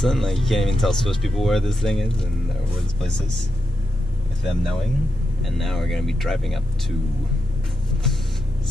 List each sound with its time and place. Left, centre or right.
0.0 s speech: centre
4.5 s speech: centre